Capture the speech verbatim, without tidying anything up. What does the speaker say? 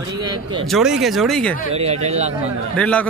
जोड़ी के जोड़ी के जोड़ी डेढ़ लाख मांग रहे हैं। डेढ़ लाख।